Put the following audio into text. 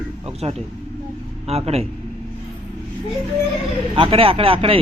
ఒకచోటే. అక్కడే అక్కడే అక్కడే అక్కడే.